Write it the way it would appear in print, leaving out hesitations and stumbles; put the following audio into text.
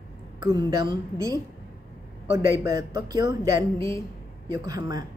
Gundam di Odaiba, Tokyo dan di Yokohama.